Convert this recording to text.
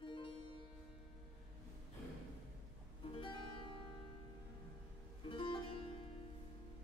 (no speech)